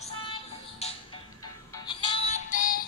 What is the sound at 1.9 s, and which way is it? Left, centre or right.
Music, centre.